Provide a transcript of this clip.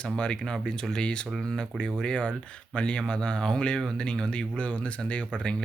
சம்பாதிக்கணும் அப்படின்னு சொல்லி சொல்லக்கூடிய ஒரே ஆள் மல்லியம்மா தான். அவங்களே வந்து நீங்கள் வந்து இவ்வளோ வந்து சந்தேகப்படுறீங்களே.